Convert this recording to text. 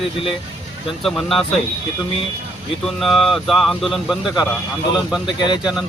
दिले. त्यांचं म्हणणं असं आहे की तुम्ही इथून जा, आंदोलन बंद करा. आंदोलन बंद केल्याच्या नंतर.